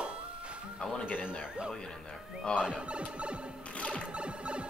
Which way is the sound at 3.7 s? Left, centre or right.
Left.